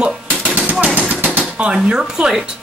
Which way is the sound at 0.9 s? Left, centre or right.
Right.